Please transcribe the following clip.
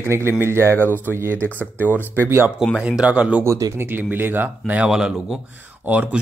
देखने के लिए मिल जाएगा दोस्तों, ये देख सकते हो। और इस पर भी आपको महिंद्रा का लोगो देखने के लिए मिलेगा, नया वाला लोगो। और कुछ।